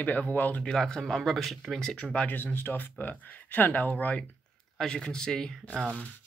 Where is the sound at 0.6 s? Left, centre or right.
Centre.